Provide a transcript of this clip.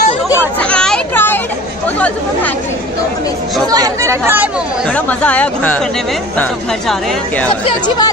Things I tried was also from Hangzhou. So amazing. So I'm gonna try momos. बड़ा मजा आया group करने में, बस अब घर जा रहे हैं। सबसे अच्छी बात।